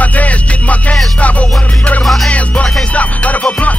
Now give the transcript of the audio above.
My dash, get my cash, 501 be breaking my ass, but I can't stop. Light up a blunt.